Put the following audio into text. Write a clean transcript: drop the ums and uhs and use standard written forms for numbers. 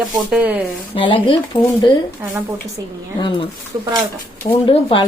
போட்டு மிளகு பூண்டு அதெல்லாம் போட்டு செய்வீங்க. ஆமாம், சூப்பராக இருக்கும். பூண்டு.